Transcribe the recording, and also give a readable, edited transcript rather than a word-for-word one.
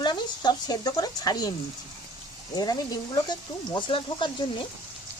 আমি সব সেদ্ধ করে ছাড়িয়ে নিয়েছি। এবার আমি ডিমগুলোকে একটু মশলা ঢোকার জন্যে।